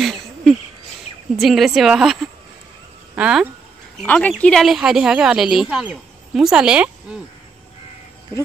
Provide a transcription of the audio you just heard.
जिङ्ग्रे सेवा। अघि किराले खाइदियो क्या अलिअलि। मुसाले।